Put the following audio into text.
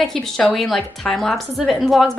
I keep showing like time lapses of it in vlogs, but